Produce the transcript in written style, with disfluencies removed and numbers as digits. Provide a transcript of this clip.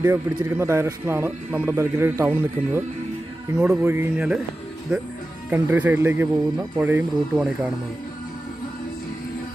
Video പിടിച്ചിരിക്കുന്ന ഡയറക്ഷനിലാണ് നമ്മുടെ Belgrade town നിൽക്കുന്നത്. ഇങ്ങോട്ട് പോയി കഴിഞ്ഞാൽ ഇത് കൺട്രി സൈഡിലേക്ക് പോകുന്ന പുഴയും റൂട്ടുമാണ് ഈ കാണുന്നത്.